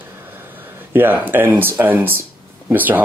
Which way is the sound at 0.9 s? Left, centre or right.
Right.